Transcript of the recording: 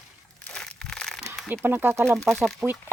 Di pa nakakalampas sa puwit.